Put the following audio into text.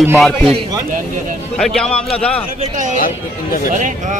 मारपीट। अरे क्या मामला था?